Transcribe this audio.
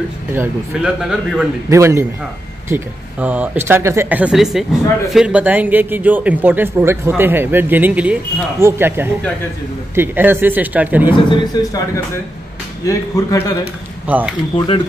मिल्लत नगर भिवंडी। भिवंडी में। हाँ। ठीक है, स्टार्ट करते हैं एसेसरीज से, फिर बताएंगे कि जो इम्पोर्टेंट प्रोडक्ट होते हैं वेट गेनिंग के लिए, वो क्या क्या है। वो क्या क्या चीज़ है। ठीक है, एसेसरीज से स्टार्ट करिए। एसेसरीज से स्टार्ट करते हैं। ये एक खुर कटर है। हाँ। इम्पोर्टेड।